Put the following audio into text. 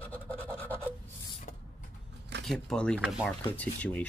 Can't believe the barcode situation.